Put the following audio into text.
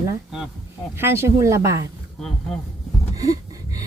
Kanske 100 บาท.